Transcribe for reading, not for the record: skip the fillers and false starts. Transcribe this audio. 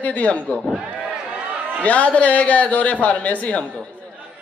थी हमको, याद रहेगा दौरे फार्मेसी हमको।